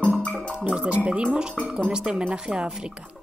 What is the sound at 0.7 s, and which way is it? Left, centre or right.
Speech, right.